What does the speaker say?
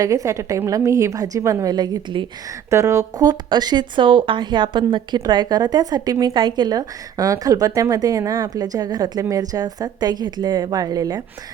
लगेच at a टाईमला मी ही भाजी बनवायला घेतली. तर खूप अशी चव आहे, आपण नक्की ट्राय करा. त्यासाठी मी काय केलं, खलबत्त्यामध्ये आहे ना आपल्या ज्या घरातल्या मिरच्या असतात त्या घेतल्या वाळलेल्या.